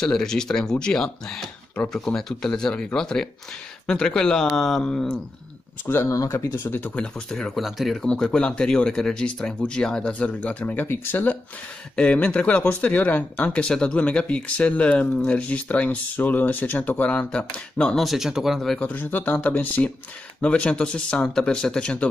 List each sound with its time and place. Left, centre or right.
0.0 s speech: centre
5.9 s speech: left
7.0 s speech: centre; by 11.3 s left
11.9 s speech: centre
18.0 s speech: centre
18.8 s speech: left